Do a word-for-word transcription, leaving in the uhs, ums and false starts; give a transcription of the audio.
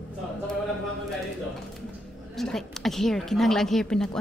So, kay ag hair, kinahanglan ag hair pinakuan.